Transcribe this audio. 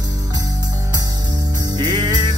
Yeah.